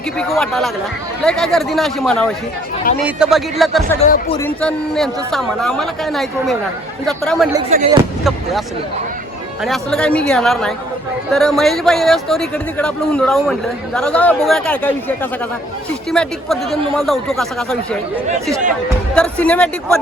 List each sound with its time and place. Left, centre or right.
0.2 s speech: centre
4.0 s speech: centre
4.4 s speech: centre
9.6 s speech: centre
19.1 s speech: centre